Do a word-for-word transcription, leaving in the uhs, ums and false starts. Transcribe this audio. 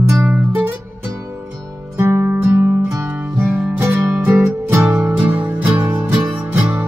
(no speech)